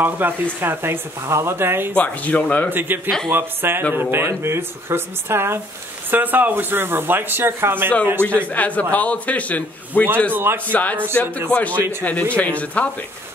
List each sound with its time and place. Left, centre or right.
0.0 s speech: right
1.2 s speech: right
2.0 s a man's voice: left
2.7 s speech: right
6.0 s speech: right
8.5 s a man's voice: left
10.3 s speech: right
10.7 s a man's voice: left